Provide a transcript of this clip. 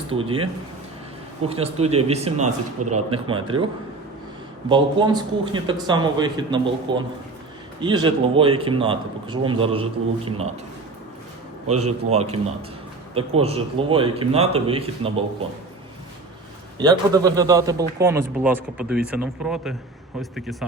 Студії. Кухня студія 18 квадратних метрів. Балкон з кухні, так само вихід на балкон. І житлової кімнати. Покажу вам зараз житлову кімнату. Ось житлова кімната. Також житлової кімнати вихід на балкон. Як буде виглядати балкон? Ось, будь ласка, подивіться навпроти. Ось такі самі.